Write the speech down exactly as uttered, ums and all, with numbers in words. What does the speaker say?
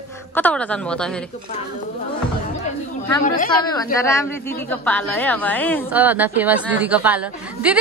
कताबाट जानुभयो त फेरि? हाम्रो सबैभन्दा राम्री दिदीको पालो है अब है। सबैभन्दा फेमस दिदीको पालो। दिदी।